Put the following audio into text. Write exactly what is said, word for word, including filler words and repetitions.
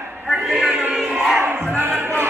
Part kayo ng Salamat po.